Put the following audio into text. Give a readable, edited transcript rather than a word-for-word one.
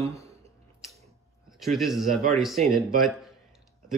The truth is I've already seen it, but the